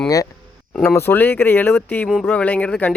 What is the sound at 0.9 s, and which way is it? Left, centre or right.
Speech, left.